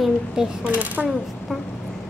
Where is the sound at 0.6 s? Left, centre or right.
Right.